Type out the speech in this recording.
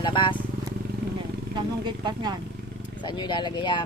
Labas. Hindi. Saan yung gate pass niyan? Saan nyo ilalagay yan?